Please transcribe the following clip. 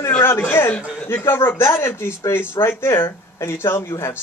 It around again, you cover up that empty space right there, and you tell them you have.